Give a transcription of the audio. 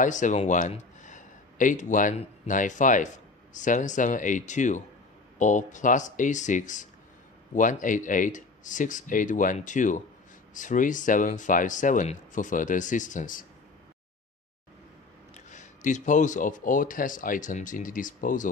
571 8195 7782 or +86 188 6812 3757 for further assistance. Dispose of all test items in the disposal.